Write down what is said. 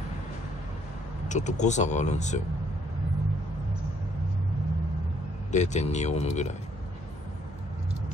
ちょっと誤差があるんですよ。0.2オームぐらい。